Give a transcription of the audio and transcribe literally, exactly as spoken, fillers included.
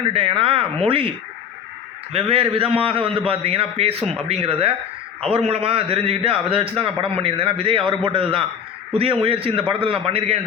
ஏன்னா மொழி வெவ்வேறு விதமாக வந்து பார்த்தீங்கன்னா பேசும் அப்படிங்கிறத அவர் மூலமாக தான் தெரிஞ்சுக்கிட்டு அதை வச்சு தான் நான் படம் பண்ணியிருந்தேன். ஏன்னா விதை அவர் போட்டது தான். புதிய முயற்சி இந்த படத்தில் நான் பண்ணியிருக்கேன்.